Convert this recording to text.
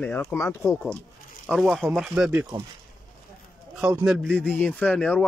راكم عند خوكم، ارواحوا مرحبا بكم. خوتنا البليديين فاني أرواح.